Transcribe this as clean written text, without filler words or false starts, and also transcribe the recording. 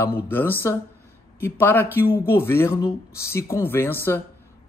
Mudança e para que o governo se convença.